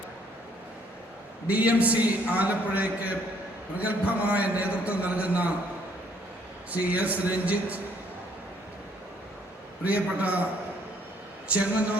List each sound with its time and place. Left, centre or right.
1.5 s a man's voice: right
6.7 s a man's voice: right
9.8 s a man's voice: right
11.4 s speech: centre